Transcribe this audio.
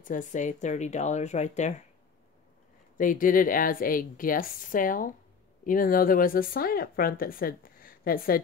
It says say $30 right there. They did it as a guest sale, even though there was a sign up front that said